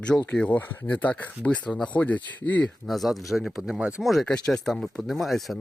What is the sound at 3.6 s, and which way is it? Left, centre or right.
Speech, centre.